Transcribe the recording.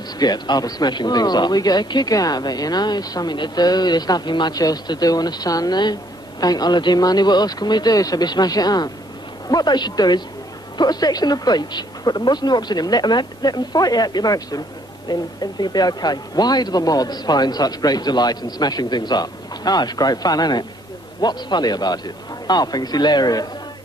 Get out of smashing things up? We get a kick out of it, you know. It's something to do. There's nothing much else to do on a Sunday. Bank holiday money, what else can we do? So we smash it up. What they should do is put a section of the beach, put the mods and rocks in them, let them fight it out amongst them, then everything will be okay. Why do the mods find such great delight in smashing things up? Oh, it's great fun, isn't it? What's funny about it? Oh, I think it's hilarious.